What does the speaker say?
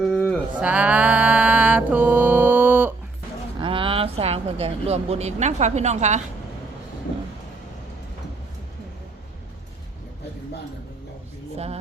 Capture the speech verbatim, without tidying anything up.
อ สาธุ อ้าวสร้างเพิ่นก็รวมบุญอีกนะคะพี่น้องค่ะ ไปถึงบ้านเนี่ยเราไปร่วม สา